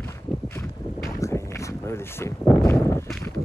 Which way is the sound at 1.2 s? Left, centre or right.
Centre.